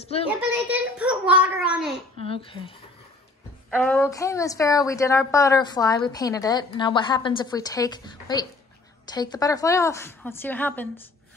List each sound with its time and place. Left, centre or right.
0.0 s a woman's voice: centre
0.4 s speech: centre
1.7 s babbling: centre
2.1 s speech: centre
3.7 s a woman's voice: centre